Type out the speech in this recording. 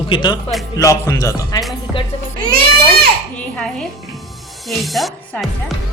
इथं लॉक होऊन जातं. आणि मग इकडचं पण हे आहे, हे इथं साच्या.